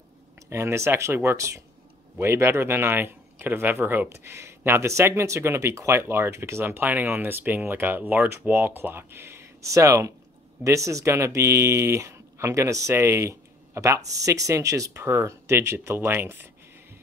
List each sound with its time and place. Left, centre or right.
0.5 s speech: right
2.1 s speech: right
4.1 s speech: right
6.6 s speech: right